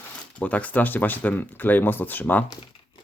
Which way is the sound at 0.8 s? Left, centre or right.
Left.